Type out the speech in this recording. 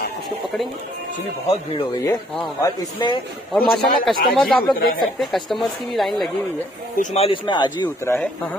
उसको पकड़ेंगे। एक्चुअली बहुत भीड़ हो गई है। हाँ। और इसमें और माशाल्लाह कस्टमर्स आप लोग देख सकते हैं, कस्टमर्स की भी लाइन लगी हुई है। कुछ माल इसमें आज ही उतरा है। हाँ।